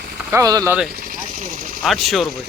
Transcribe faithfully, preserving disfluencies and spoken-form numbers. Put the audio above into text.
काय बदल दादा? आठशे रुपये.